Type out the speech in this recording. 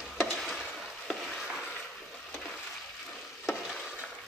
(no speech)